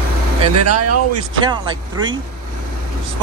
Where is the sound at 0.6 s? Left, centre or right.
Right.